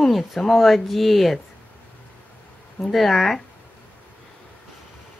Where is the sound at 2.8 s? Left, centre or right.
Centre.